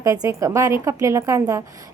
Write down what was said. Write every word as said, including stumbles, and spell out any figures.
टाकायचं आहे बारीक कापलेला कांदा.